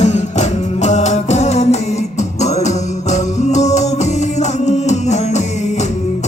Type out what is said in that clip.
തന്മകനെ വരം തന്നു വിളങ്ങണേ.